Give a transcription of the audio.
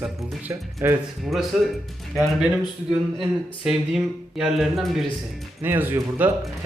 Buldukça. Evet, burası yani benim stüdyonun en sevdiğim yerlerinden birisi. Ne yazıyor burada?